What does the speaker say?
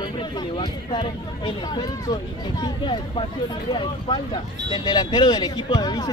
Hombre que le va a quitar el esférico y que pica espacio libre a espalda del delantero del equipo de Vice.